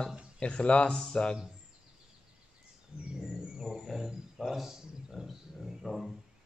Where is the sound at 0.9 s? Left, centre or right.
Centre.